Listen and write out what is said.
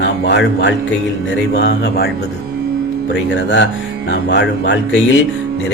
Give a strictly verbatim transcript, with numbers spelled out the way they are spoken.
நாம் வாழும் வாழ்க்கையில் நிறைவாக வாழ்வது. புரிகிறதா? நாம் வாழும் வாழ்க்கையில் நிறை.